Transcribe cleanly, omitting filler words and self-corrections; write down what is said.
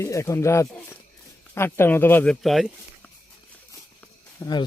এখন রাত 8টার মতো বাজে প্রায়। আর।